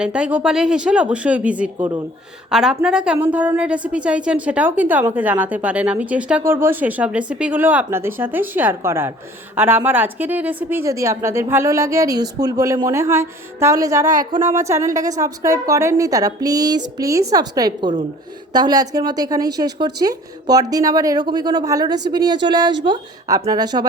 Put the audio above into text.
তাই গোপালের হেসেল অবশ্যই ভিজিট করুন। আর আপনারা কেমন ধরনের রেসিপি চাইছেন সেটাও কিন্তু আমাকে জানাতে পারেন, আমি চেষ্টা করব সেসব রেসিপিগুলো আপনাদের সাথে শেয়ার করার। আর আমার আজকের এই রেসিপি যদি আপনাদের ভালো লাগে আর ইউজফুল বলে মনে হয়, তাহলে যারা এখনও আমার চ্যানেলটাকে সাবস্ক্রাইব করেননি তারা please please subscribe করুন। তাহলে আজকের মতো এখানেই শেষ করছি। পরদিন আবার এরকমই কোনো ভালো রেসিপি নিয়ে চলে আসবো। আপনারা সবাই।